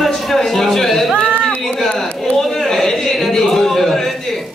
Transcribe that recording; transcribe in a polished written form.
진짜 엔딩이니까 오늘 엔딩 보여주세요. 오늘 엔딩.